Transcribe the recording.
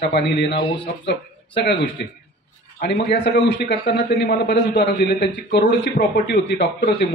पाणी लेना, वो सब सब सगळ्या गोष्टी. आणि मग या सगळ्या गोष्टी करताना त्यांनी मला बरेच उदाहरण दिले. त्यांची करोडोची प्रॉपर्टी होती, डॉक्टर होते.